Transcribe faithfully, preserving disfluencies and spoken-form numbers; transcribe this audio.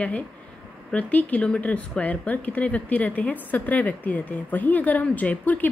है, प्रति kilometre square पर कितने व्यक्ति रहते हैं? सत्रह व्यक्ति रहते हैं। वहीं अगर हम जयपुर की